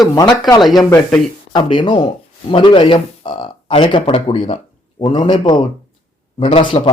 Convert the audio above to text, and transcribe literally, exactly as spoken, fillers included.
மணக்கால் ஐயம்பேட்டை அப்படின்னும் மருவி ஐயம் அழைக்கப்படக்கூடியதான். ஒன்று ஒன்று இப்போ மெட்ராஸில்.